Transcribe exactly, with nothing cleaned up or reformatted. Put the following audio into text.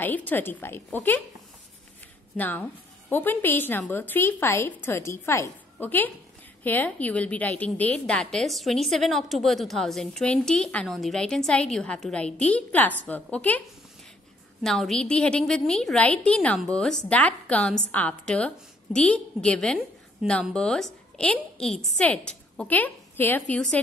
thirty-five. Okay. Now open page number three five thirty-five. Okay. Here you will be writing date, that is twenty-seven October two thousand twenty, and on the right hand side you have to write the classwork. Okay. Now read the heading with me. Write the numbers that comes after the given numbers in each set. Okay. Here few sets.